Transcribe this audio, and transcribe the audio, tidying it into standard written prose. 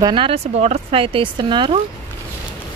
Banaras borders అయితే ఇస్తున్నారు.